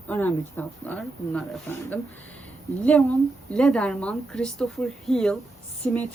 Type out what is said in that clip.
Önemli kitaplar bunlar efendim. Leon Lederman, Christopher Hill, Simetri.